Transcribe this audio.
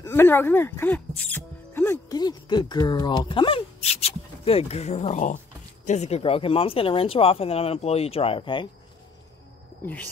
Monroe, come here. Come on. Come on. Get in. Good girl. Come on. Good girl. Just a good girl. Okay, Mom's going to rinse you off and then I'm going to blow you dry, okay? You're